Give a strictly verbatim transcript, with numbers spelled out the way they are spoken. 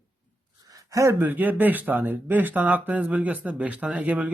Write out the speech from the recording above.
Her bölgeye beş tane, beş tane Akdeniz bölgesinde, beş tane Ege bölgesinde.